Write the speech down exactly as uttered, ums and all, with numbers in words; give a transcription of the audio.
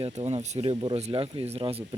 То вона всю рибу розлякує і зразу.